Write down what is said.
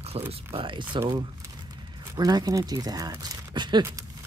Close by, so we're not going to do that.